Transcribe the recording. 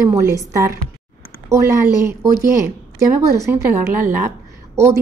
De molestar. Hola, Ale, oye, ¿ya me podrás entregar la lab? O